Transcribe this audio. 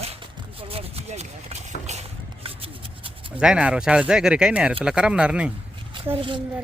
जाय ना अरे शाळेत जाय, घरी काही नाही अरे, तुला करमणार नाही.